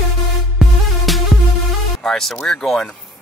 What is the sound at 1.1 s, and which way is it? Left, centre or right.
Music, centre.